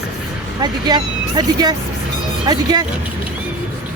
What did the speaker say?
Hadi gel. Hadi gel. Hadi gel.